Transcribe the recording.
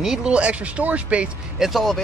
Need a little extra storage space, it's all available.